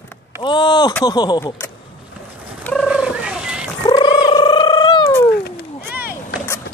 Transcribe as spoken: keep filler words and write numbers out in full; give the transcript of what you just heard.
Oh!